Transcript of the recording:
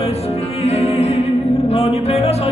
Respir, ogni pena.